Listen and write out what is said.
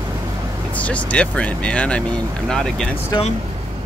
It's just different, man. I mean, I'm not against them.